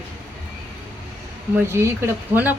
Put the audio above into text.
म्हणजे इकडं फोन.